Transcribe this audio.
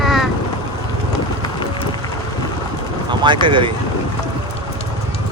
मामा आहे का घरी?